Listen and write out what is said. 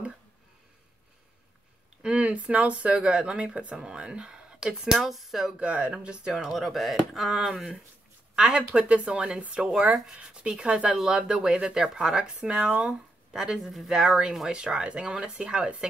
It smells so good. Let me put some on. It smells so good. I'm just doing a little bit. I have put this on in store because I love the way that their products smell. That is very moisturizing. I want to see how it sinks.